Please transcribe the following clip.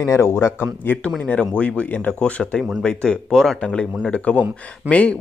நேர உறக்கம், 8 மணி நேரம் ஓய்வு என்ற கோஷத்தை முன்வைத்து போராட்டங்களை முன்னெடுக்கவும் மே.